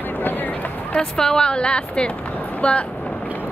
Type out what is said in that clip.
That's fun while it lasted, but.